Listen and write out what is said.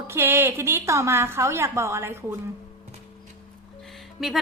เค ทีนี้ต่อมาเขาอยากบอกอะไรคุณ มี